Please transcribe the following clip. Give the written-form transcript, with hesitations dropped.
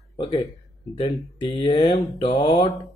Okay, then tm dot.